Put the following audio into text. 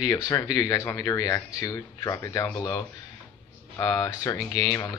Certain video you guys want me to react to, drop it down below. Certain game on the